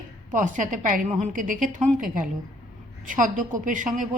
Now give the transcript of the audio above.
পশ্চাতে প্যারীমোহনকে দেখে থমকে গেল। ছদ্মকোপের সঙ্গে।